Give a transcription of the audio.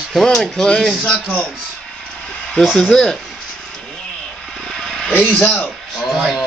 Come on, Clay. Suckles. This is it. He's out. Oh.